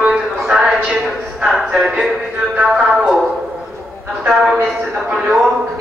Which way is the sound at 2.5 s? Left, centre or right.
Centre.